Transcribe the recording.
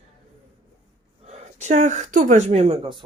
Ciach, tu weźmiemy go.